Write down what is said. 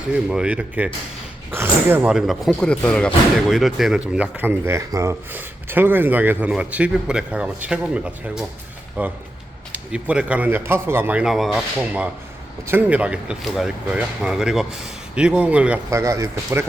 뭐 이렇게 크게 말입니다. 콘크리트를 갖다 깨고 이럴 때는 좀 약한데, 철거 현장에서는 막 GB 브레카가 막 최고입니다. 최고. 이 브레카는 이제 타수가 많이 나와갖고 막 정밀하게 낄 수가 있고요. 그리고 이 공을 갖다가 이렇게 브레카.